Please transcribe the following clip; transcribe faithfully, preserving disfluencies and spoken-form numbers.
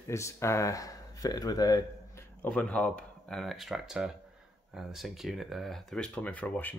Is uh, fitted with a oven hob and extractor, uh, the sink unit there. There is plumbing for a washing